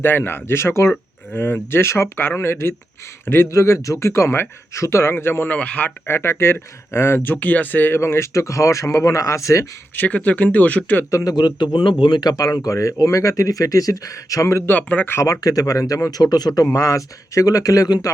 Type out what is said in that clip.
দেয় না। যেসব কারণে হৃদরোগের ঝুঁকি কমায়। সুতরাং যেমন হার্ট অ্যাটাকের ঝুঁকি আছে এবং স্ট্রোক হওয়ার সম্ভাবনা আছে, সেক্ষেত্রে কিন্তু ওষুধটি অত্যন্ত গুরুত্বপূর্ণ ভূমিকা পালন করে। Omega-3 fatty acid সমৃদ্ধ আপনারা খাবার খেতে পারেন, যেমন ছোট ছোট মাছ, সেগুলো খেলেও কিন্তু।